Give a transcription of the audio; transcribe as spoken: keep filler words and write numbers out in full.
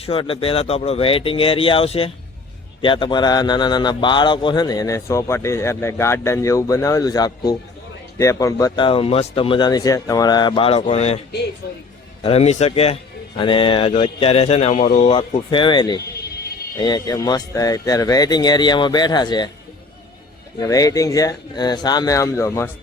એટલે પહેલાં તો આપણો વેઇટિંગ એરિયા આવશે. ત્યાં તમારા નાના નાના બાળકો છે ને, એને ચોપાટી એટલે ગાર્ડન જેવું બનાવેલું છે આખું, તે પણ બતાવ મસ્ત મજાની છે. તમારા બાળકોને રમી શકે. અને જો અત્યારે છે ને અમારું આખું ફેમિલી અહીંયા કે મસ્ત અત્યારે વેઇટિંગ એરિયામાં બેઠા છે, વેઇટિંગ છે. અને સામે આમ જો મસ્ત.